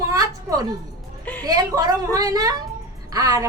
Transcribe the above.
মাছ করি, তেল গরম হয় না আর।